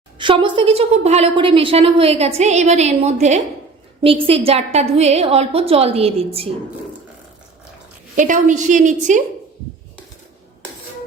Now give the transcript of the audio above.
সমস্ত কিছু খুব ভালো করে মেশানো হয়ে গেছে। এবার এর মধ্যে মিক্সির জারটা ধুয়ে অল্প জল দিয়ে দিচ্ছি, এটাও মিশিয়ে নিচ্ছি।